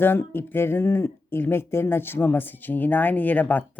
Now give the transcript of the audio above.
İplerinin, ilmeklerin açılmaması için yine aynı yere battım.